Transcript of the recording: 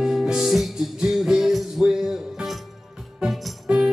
We seek to do His will.